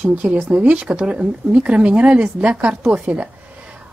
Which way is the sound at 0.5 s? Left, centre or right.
Right.